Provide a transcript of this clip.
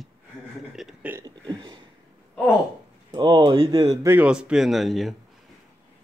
Oh. Oh, he did a big old spin on you.